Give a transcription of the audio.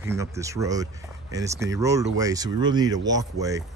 Up this road, and it's been eroded away, so we really need a walkway.